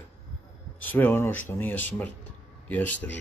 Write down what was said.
Sve ono što nije smrt jeste život.